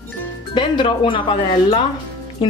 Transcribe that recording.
Dentro una padella.